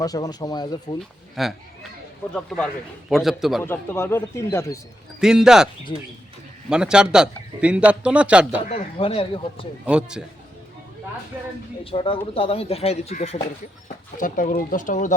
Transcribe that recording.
মাস এখন সময় আছে ফুল। হ্যাঁ। পর্যাপ্ত বাড়বে। পর্যাপ্ত বাড়বে। পর্যাপ্ত বাড়বে। এটা তিন দাঁত হয়েছে। তিন দাঁত? জি জি। মানে চার দাঁত, তিন দাঁত তো না, চার দাঁত। চার দাঁত হয়নি আর কি, হচ্ছে। হচ্ছে। এই ছয়টা গরু দাঁত আমি দেখাই দিচ্ছি দর্শকদেরকে। চারটা গরু, 10টা গরু।